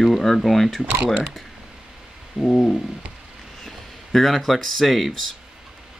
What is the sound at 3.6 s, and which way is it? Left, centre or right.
Speech, centre.